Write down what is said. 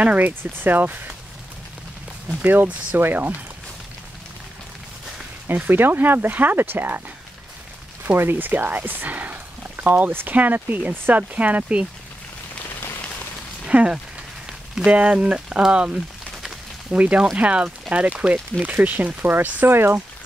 Generates itself and builds soil. And if we don't have the habitat for these guys, like all this canopy and subcanopy, then we don't have adequate nutrition for our soil.